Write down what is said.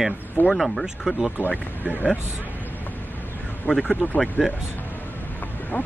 And four numbers could look like this, or they could look like this.